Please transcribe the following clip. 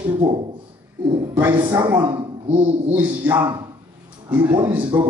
People by someone who is young. You born in Zimbabwe.